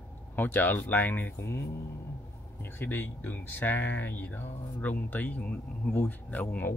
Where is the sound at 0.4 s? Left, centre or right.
Left.